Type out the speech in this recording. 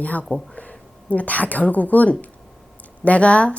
하고, 다 결국은 내가.